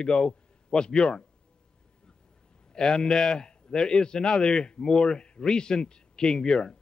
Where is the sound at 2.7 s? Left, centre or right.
Left.